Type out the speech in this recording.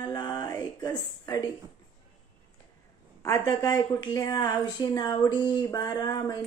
एकच साडी. आता काय कुठल्या हौशी आवडी 12 महिने.